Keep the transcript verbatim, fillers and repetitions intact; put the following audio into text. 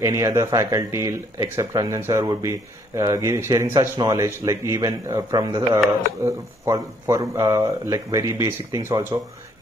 Any other faculty except Ranjan sir would be uh, sharing such knowledge, like even uh, from the uh, for for uh, like very basic things also.